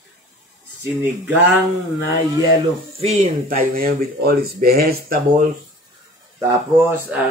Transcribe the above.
Sinigang na yellowfin tayo ngayon with all its vegetables. Tapos,